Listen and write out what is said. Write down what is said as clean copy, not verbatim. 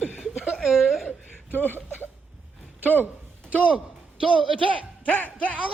ထိုး ထိုး ထိုး ထိုး ထက် ထက် ထက် အောက်